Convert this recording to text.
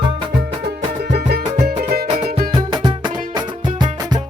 (no speech)